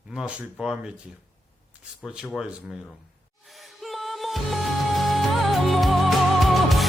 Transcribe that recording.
В нашій пам'яті. Спочивай з миром. Мамо, мамо.